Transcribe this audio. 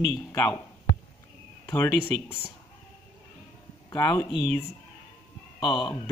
B, cow. 36. Cow is a